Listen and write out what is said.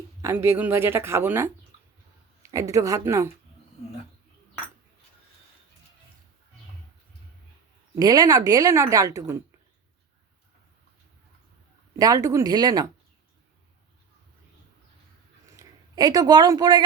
আমি বেগুন ভাজাটা খাবো না। এই দুটো ভাত নাও, ঢেলে নাও, ঢেলে নাও ডালটুকুন, ডালটুকুন ঢেলে নাও। এই তো গরম পড়ে।